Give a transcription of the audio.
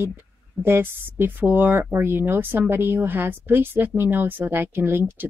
This before, or you know somebody who has, please let me know so that I can link to